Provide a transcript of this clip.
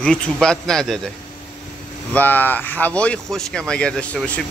رطوبت نداره و هوای خشکم اگر داشته باشه.